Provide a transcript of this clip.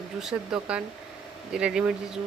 জুসের দোকান, যে রেডিমেড যে জুস।